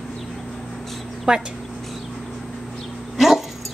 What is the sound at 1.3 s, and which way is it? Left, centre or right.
Speech, centre.